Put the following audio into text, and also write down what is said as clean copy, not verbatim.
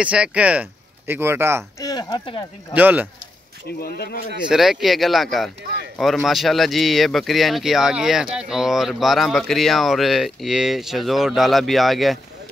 सेक एक वटा जोल सरेकी गला कर। और माशाल्लाह जी ये बकरियां इनकी आ गई है और 12 बकरियां और ये शजोर डाला भी आ गया।